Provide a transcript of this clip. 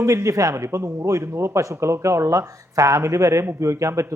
വലിയ ഫാമിലി, ഇപ്പോൾ 100-ഓ 200-ഓ പശുക്കളൊക്കെ ഉള്ള ഫാമിലി വരെയും ഉപയോഗിക്കാൻ പറ്റുന്ന.